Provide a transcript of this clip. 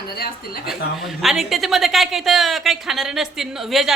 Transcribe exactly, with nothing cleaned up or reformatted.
असतील ना काही. आणि त्याच्यामध्ये काय काही तर काही खाणारे नसतील, व्हेज.